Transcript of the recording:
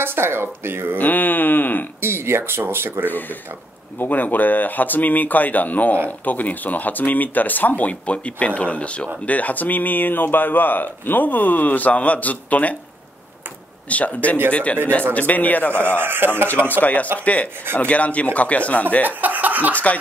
したよっていう、いいリアクションをしてくれるんで、多分。僕ね、これ初耳怪談の、特にその初耳ってあれ3本いっぺんに撮るんですよ。で、初耳の場合はノブさんはずっとね、全部出てるのね。便利屋だから、一番使いやすくて、ギャランティーも格安なんで、もう使い